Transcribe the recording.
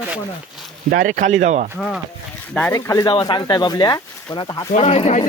Direct खाली जावा. Direct खाली जावा सांगताय बाबल्या, पण आता हात.